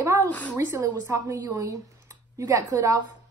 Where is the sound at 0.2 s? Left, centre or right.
Centre.